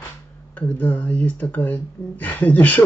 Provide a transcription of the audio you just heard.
Когда есть такая дешевая.